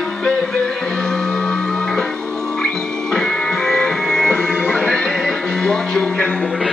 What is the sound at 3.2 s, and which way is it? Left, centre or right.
Music, centre.